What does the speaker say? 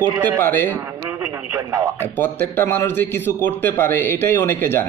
করতে পারে, নিজে ডিসিশন নেওয়া। প্রত্যেকটা মানুষ যে কিছু করতে পারে এটাই অনেকে জানে।